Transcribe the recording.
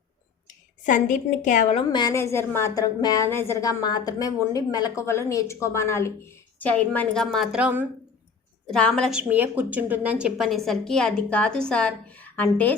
సందీప్ని కేవలం మేనేజర్గా మాత్రమే ఉండి మెలకువలు నేర్చుకోమనాలి. చైర్మన్గా మాత్రం రామలక్ష్మియే కూర్చుంటుందని చెప్పనేసరికి, అది కాదు సార్, అంటే.